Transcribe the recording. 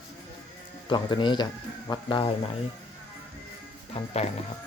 กล่องตัวนี้จะวัดได้ไหม1,800นะครับ